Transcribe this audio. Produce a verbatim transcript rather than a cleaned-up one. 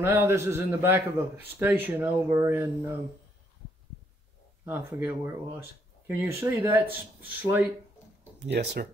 Now this is in the back of a station over in, um, I forget where it was. Can you see that slate? Yes, sir.